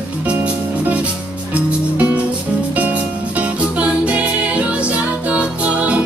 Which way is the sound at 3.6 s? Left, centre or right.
Centre.